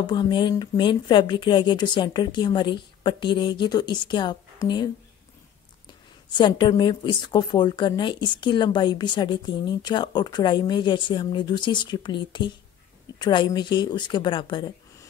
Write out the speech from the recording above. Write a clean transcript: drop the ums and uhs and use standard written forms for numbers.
अब हमें main fabric रह गया जो सेंटर की हमारी पट्टी रहेगी, तो इसके आपने सेंटर में इसको फोल्ड करना है। इसकी लंबाई भी 3.5 इंच है और चौड़ाई में जैसे हमने दूसरी स्ट्रिप ली थी चौड़ाई में ये उसके बराबर है।